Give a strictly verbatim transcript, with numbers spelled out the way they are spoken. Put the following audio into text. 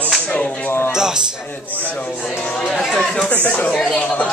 So long. Das. It's so long. It's so long.